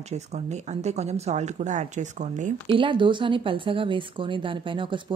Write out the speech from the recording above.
చేసుకోండి. అంతే, కొంచెం సాల్ట్ కూడా యాడ్ చేసుకోండి. ఇలా దోశని పల్చగా వేసుకొని దానిపైన ఒక స్పూన్